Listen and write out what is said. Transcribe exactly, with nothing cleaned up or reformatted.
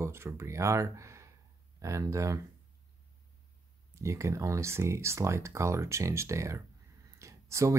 Go through Briard, and um, you can only see slight color change there. So we